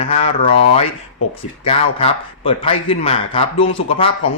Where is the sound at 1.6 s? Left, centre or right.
Centre.